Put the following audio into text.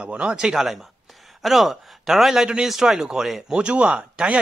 ပေါ့နော်ချိတ်ထားလိုက်မှာ။အဲ့တော့ direct lightning strike လို့ခေါ်တဲ့မိုးကြိုးကတိုက်ရိုက်